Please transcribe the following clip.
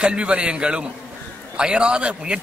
கல்வி வலயங்களும் அயராத முயற்சி.